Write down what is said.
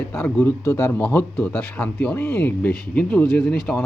তার গুরুত্ব, তার মহত্ব, তার শান্তি অনেক বেশি। কিন্তু যে জিনিসটা